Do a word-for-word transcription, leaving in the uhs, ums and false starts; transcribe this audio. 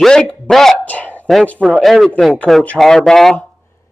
Jake Butt. Thanks for everything, Coach Harbaugh.